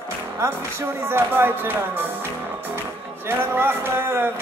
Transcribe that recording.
אמפי שוני זה הבית שלנו. שיהיה לנו אחלה ערב.